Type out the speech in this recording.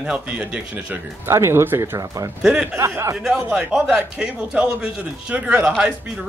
Unhealthy addiction to sugar. I mean, it looks like it turned out fine. Did it? You know, like all that cable television and sugar at a high speed.